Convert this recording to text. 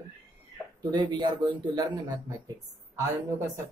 Today we are going to learn mathematics. आज हम लोग का।